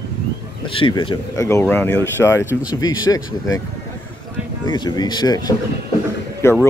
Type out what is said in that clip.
Let's see if it's a, I go around the other side. It's a V6, I think. I think it's a V6. Got real.